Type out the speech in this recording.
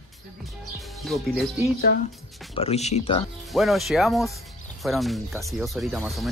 Tipo piletita, parrillita. Bueno, llegamos. Fueron casi 2 horitas más o menos.